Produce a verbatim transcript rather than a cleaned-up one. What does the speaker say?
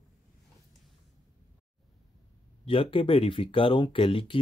Ya que verificaron que el líquido